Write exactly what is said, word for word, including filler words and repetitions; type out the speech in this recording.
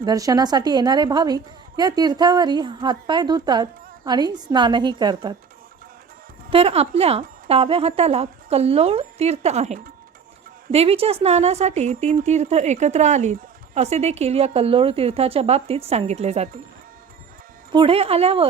दर्शनासाठी येणारे भाविक या तीर्थावरी हातपाय धुतात आणि स्नानही करतात. तर आपल्या डाव्या हाताला कल्लोळ तीर्थ आहे. देवीच्या स्नानासाठी तीन तीर्थ एकत्र आलीत असे देखील या कल्लोळ तीर्थाच्या बाबतीत सांगितले जाते. पुढे आल्यावर.